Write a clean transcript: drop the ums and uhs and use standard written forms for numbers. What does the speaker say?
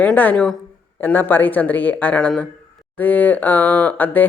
വേണ്ട അനു. എന്നാ പറയ് ചന്ദ്രിക ആരാണെന്ന്. അത് അദ്ദേഹം.